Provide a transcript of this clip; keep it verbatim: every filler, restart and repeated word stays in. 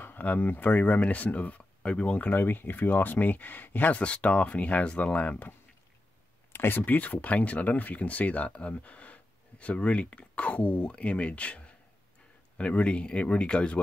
Um, very reminiscent of Obi-Wan Kenobi, if you ask me. He has the staff and he has the lamp. It's a beautiful painting. I don't know if you can see that. Um, it's a really cool image, and it really, it really goes well.